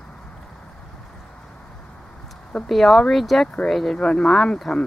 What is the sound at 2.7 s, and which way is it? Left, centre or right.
A woman's voice, centre.